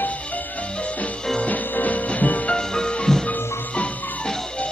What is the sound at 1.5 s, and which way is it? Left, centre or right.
Music, left.